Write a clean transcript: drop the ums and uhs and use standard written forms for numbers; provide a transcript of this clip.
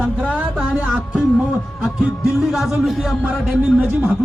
संक्रांत आणि अख्खी दिल्ली गाजवली होती या मराठ्यांनी. नजीम.